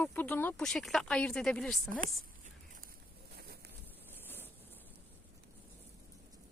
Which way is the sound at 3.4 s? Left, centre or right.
Right.